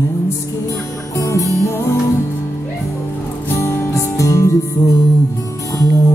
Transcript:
Landscape I know is beautiful.